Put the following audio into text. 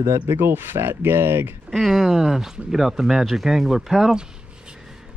That big old fat gag. And let me get out the Magic Angler paddle.